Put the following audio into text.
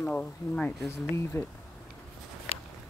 No, he might just leave it.